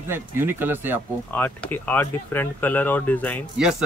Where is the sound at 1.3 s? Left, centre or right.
Centre.